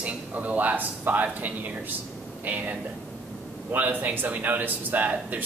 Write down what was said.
Over the last 5-10 years, and one of the things that we noticed was that there's